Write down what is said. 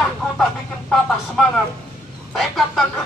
Aku tak bikin patah semangat. Tekad dan